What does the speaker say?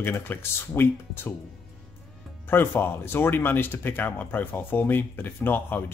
We're going to click Sweep Tool. Profile, it's already managed to pick out my profile for me, but if not, I would